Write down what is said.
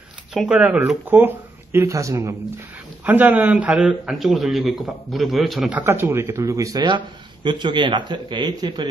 손가락을 놓고 이렇게 하시는 겁니다. 환자는 발을 안쪽으로 돌리고 있고 무릎을 저는 바깥쪽으로 이렇게 돌리고 있어야 이쪽에 ATFL.